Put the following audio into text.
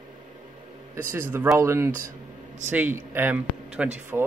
This is the Roland CM24.